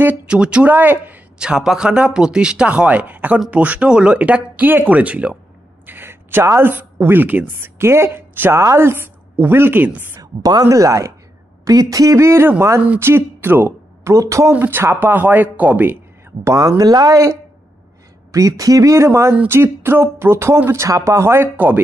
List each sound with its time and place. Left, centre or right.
0.3 s speech: centre
1.4 s speech: centre
5.9 s a woman's voice: right
10.2 s speech: right
10.6 s speech: right
14.5 s speech: right
16.4 s speech: right